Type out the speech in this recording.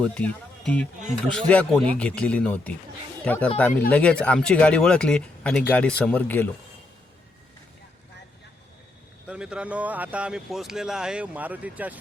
होती, ती दुसऱ्या कोणी घेतलेली नव्हती. त्याकरता आम्ही लगेच आमची गाडी ओळखली आणि गाडी समोर गेलो. तर मित्रांनो, आता आम्ही पोहोचलेलो आहे मारुतीच्या.